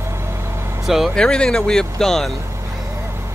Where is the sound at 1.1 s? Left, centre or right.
Centre.